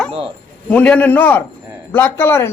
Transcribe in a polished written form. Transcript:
নর। মুন্ডিয়ানের নর, ব্ল্যাক কালারের।